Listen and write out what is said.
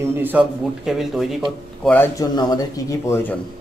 Unisoc বুট cable তৈরি করার জন্য আমাদের কি কি প্রয়োজন?